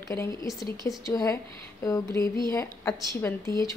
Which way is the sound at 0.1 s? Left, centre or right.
Centre.